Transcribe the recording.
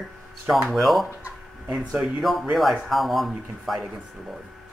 Strong will. And so you don't realize how long you can fight against the Lord.